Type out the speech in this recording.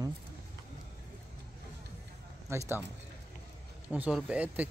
Ahí estamos. Un sorbete.